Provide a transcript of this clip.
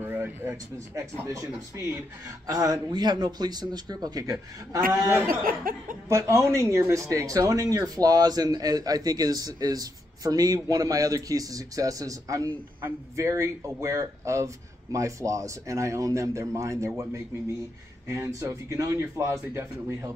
Exhibition of speed. We have no police in this group? Okay, good. But owning your mistakes, owning your flaws, and I think is for me, one of my other keys to success is I'm very aware of my flaws, and I own them. They're mine. They're what make me me. And so if you can own your flaws, they definitely help.